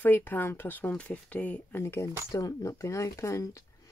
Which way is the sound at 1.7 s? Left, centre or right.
Left.